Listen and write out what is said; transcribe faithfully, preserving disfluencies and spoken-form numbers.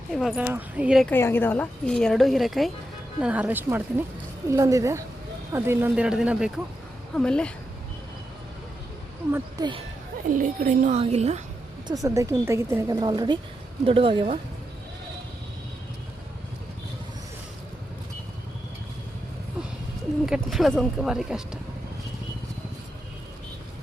ಇವಾಗ ಹೀರೆಕಾಯಿ ಆಗಿದಾವಲ್ಲ, ಈ ಎರಡು ಹೀರೆಕಾಯಿ ನಾನು ಹಾರ್ವೆಸ್ಟ್ ಮಾಡ್ತೀನಿ. ಇಲ್ಲೊಂದಿದೆ, ಅದು ಇನ್ನೊಂದು ಎರಡು ದಿನ ಬೇಕು. ಆಮೇಲೆ ಮತ್ತು ಇಲ್ಲಿ ಈ ಕಡೆ ಇನ್ನೂ ಆಗಿಲ್ಲ. ಸೊ ಸದ್ಯಕ್ಕೆ ಒಂದು ತೆಗಿತೀನಿ, ಯಾಕಂದ್ರೆ ಆಲ್ರೆಡಿ ದೊಡ್ಡವಾಗ್ಯಾವ. ಇದನ್ನು ಕಟ್ ಮಾಡೋದು ಒಂದು ಭಾರಿ ಕಷ್ಟ.